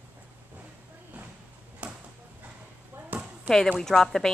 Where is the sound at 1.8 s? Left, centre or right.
Right.